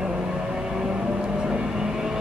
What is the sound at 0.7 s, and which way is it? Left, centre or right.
Vehicle, centre.